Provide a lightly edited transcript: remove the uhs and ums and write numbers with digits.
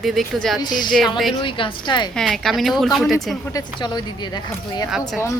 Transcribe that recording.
দিয়ে একটু যাচ্ছি যে আমাদের ওই গাছটায় হ্যাঁ, কামিনী ফুল ফুটেছে। ফুটেছে, চলো ওই দিক দিয়ে দেখাবো। এত আচ্ছা।